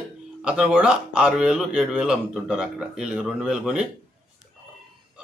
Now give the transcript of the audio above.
అతను కూడా 6,000 7,000 అమ్ముతుంటారు అక్కడ. వీళ్ళకి 2,000 కొని.